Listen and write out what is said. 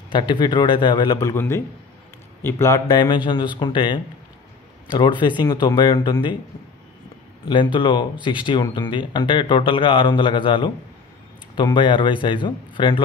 30 feet road అయితే అవైలబుల్గా ఉంది. ఈ ప్లాట్ డైమెన్షన్ చూసుకుంటే రోడ్ ఫేసింగ్ 90 ఉంటుంది, లెంత్లో 60 ఉంటుంది. అంటే టోటల్గా 600 గజాలు, 90 60 సైజు. ఫ్రంట్లో.